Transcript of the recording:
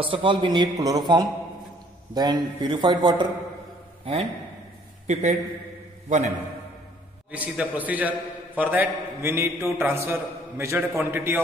First of all, we need chloroform, then purified water and pipette 1 ml. We see the procedure. For that, we need to transfer measured quantity.